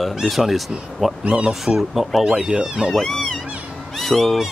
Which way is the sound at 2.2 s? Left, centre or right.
Centre.